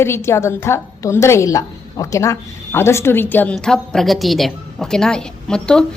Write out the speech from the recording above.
ರೀತಿಯಾದಂಥ ತೊಂದರೆ ಇಲ್ಲ, ಓಕೆನಾ? ಆದಷ್ಟು ರೀತಿಯಾದಂಥ ಪ್ರಗತಿ ಇದೆ, ಓಕೆನಾ? ಮತ್ತು.